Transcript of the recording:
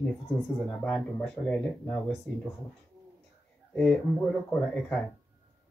Futhi ngisize nabantu ngibahlolele nangokwesintu futhi. Umbukelo okhona ekhaya.